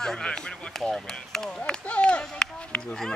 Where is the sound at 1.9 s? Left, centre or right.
Left.